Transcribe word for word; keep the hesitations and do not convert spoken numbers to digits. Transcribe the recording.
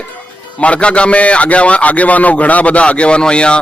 માડકા ગામે આગેવા- આગેવાનો, ઘણા બધા આગેવાનો અહીંયા.